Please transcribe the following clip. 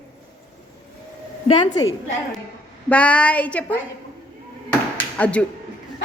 Dance అయ్యి bye చెప్పు అజ్జు.